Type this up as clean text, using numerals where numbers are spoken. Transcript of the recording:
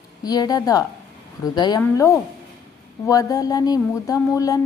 ఎడద హృదయంలో వదలని ముదములన్.